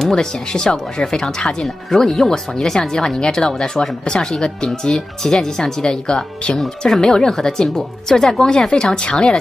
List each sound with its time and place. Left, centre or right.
0.0 s speech: centre